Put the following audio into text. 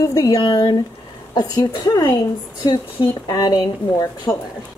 Move the yarn a few times to keep adding more color.